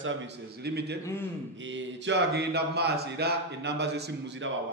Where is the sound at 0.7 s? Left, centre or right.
Right.